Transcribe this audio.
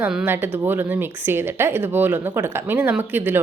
നന്നായിട്ട് ഇതുപോലൊന്ന് മിക്സ് ചെയ്തിട്ട് ഇതുപോലൊന്ന് കൊടുക്കാം. ഇനി നമുക്ക് ഇതിലോട്ട്